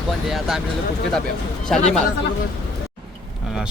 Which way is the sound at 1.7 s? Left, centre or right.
Centre.